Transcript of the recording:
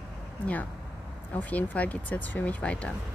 Ja, auf jeden Fall geht's jetzt für mich weiter.